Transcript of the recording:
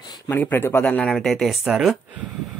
మనకి ప్రతిపాదనలు అనేవి అయితే ఇస్తారు.